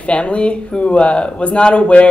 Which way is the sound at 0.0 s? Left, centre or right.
Left.